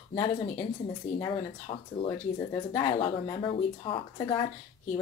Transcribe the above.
Now there's going to be intimacy. Now we're going to talk to the Lord Jesus. There's a dialogue. Remember, we talk to God. He